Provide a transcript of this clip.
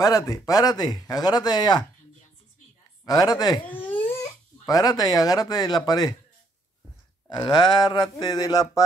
Párate, párate, agárrate de allá. Agárrate. Párate y agárrate de la pared. Agárrate de la pared.